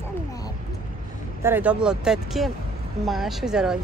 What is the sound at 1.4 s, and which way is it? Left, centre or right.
Child singing, centre.